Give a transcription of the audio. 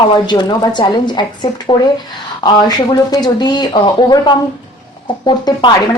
হওয়ার জন্য বা চ্যালেঞ্জ অ্যাকসেপ্ট করে সেগুলোকে যদি ওভারকাম করতে পারে, মানে।